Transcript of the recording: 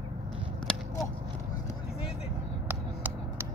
Oh, easy, easy.